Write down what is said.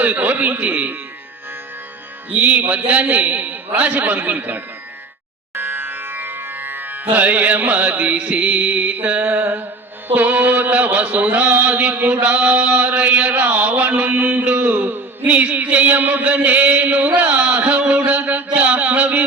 కోపించి ఈ పద్యాన్ని రాసి పంపించాడు. భయమది సీత పోత వసుధాదిపుడారయ రావణుండు నిశ్చయముగ నేను రాఘవుడ జాహ్నవి.